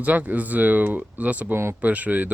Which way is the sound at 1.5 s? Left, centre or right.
Right.